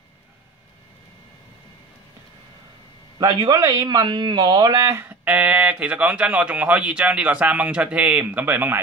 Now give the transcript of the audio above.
嗱，如果你問我咧，其實講真，我仲可以將呢個3掹出添，咁不如掹埋。